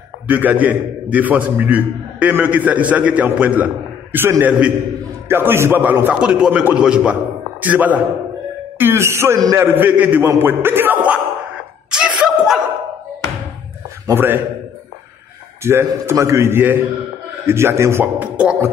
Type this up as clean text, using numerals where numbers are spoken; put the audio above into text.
Deux gardiens, défense, milieu. Et même que ça qui est en pointe là. Ils sont énervés. Et à cause ils ne jouent pas ballon. C'est à cause de toi, même quand tu ne joues pas. Tu sais pas ça. Ils sont énervés et devant pointe. Mais tu fais quoi? Tu fais quoi là? Mon frère, tu sais, tellement que hier, il dit à une voix. Pourquoi?